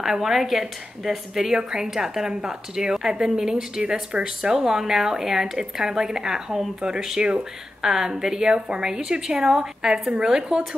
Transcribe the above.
I want to get this video cranked out that I'm about to do. I've been meaning to do this for so long now, and it's kind of like an at-home photo shoot video for my YouTube channel. I have some really cool